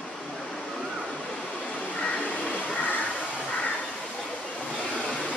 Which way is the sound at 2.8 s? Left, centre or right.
Left.